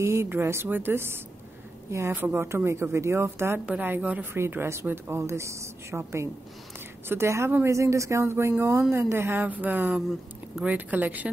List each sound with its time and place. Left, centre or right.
0.0 s a woman's voice: right
2.1 s a woman's voice: right
2.4 s a woman's voice: right